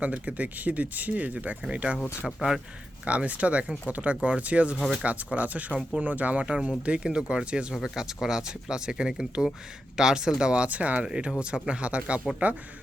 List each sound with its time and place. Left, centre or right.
0.0 s speech: right
2.2 s speech: centre
3.0 s speech: right
6.4 s speech: right
7.7 s speech: centre
10.5 s speech: right
11.3 s speech: right